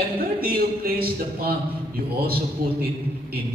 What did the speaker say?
And where do you place the palm? You also put it in.